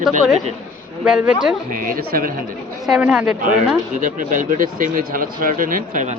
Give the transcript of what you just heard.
কত করে ভেলভেটের? হ্যাঁ, এটা 700। 700 করে না? যদি আপনি ভেলভেটের সেম এই ঝালা ছাড়াটা নেন 500।